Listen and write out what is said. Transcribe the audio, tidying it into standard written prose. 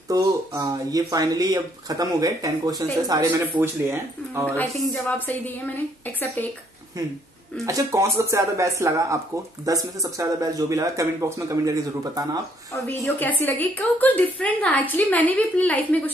तो ये फाइनली अब खत्म हो गए 10 क्वेश्चन है, सारे मैंने पूछ लिए हैं और I think जवाब सही दिए मैंने, एक्सेप्ट एक। अच्छा, कौन सा सबसे ज्यादा बेस्ट लगा आपको? 10 में से सबसे ज्यादा बेस्ट जो भी लगा कमेंट बॉक्स में कमेंट करके जरूर बताना आप। और वीडियो कैसी लगी? कुछ डिफरेंट था एक्चुअली, मैंने भी अपनी लाइफ में कुछ।